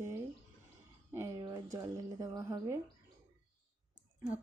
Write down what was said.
এবার জল ঢেলে দেওয়া হবে।